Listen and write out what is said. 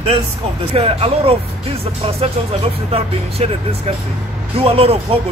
Desk of the a lot of these parastatals and officers that have been initiated in this country do a lot of.